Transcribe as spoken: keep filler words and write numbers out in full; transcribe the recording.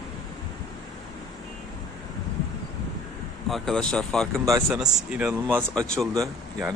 Arkadaşlar farkındaysanız inanılmaz açıldı. Yani